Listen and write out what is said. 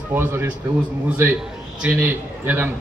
Pozorište uz muzej čini jedan